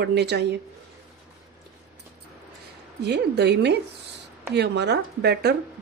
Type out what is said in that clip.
पड़ने चाहिए। ये दही में ये हमारा बैटर।